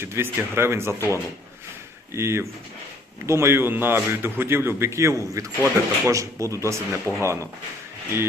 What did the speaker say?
200 гривень за тонну. І думаю, на відгодівлю биків відходи також будуть досить непогано. І